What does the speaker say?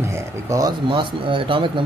है, because mass atomic number.